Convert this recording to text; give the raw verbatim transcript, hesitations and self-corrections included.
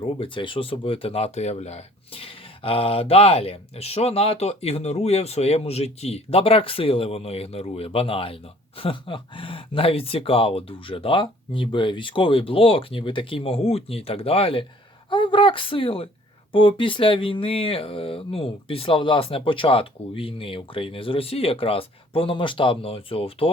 Робиться і що собою те НАТО являє. А, далі, що НАТО ігнорує в своєму житті? Да брак сили воно ігнорує, банально. Навіть цікаво дуже, да? Ніби військовий блок, ніби такий могутній і так далі. А брак сили. Бо після війни, е, ну, після, власне, початку війни України з Росією, якраз повномасштабного цього.